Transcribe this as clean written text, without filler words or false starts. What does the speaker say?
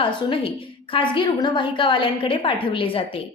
असूनही खासगी रुग्णवाहिकावाल्यांकडे पाठवले जाते.